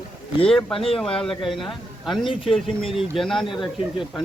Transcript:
ఏ పని వాళ్ళకైనా అన్నీ చేసి మీరు ఈ జనాన్ని రక్షించే పని.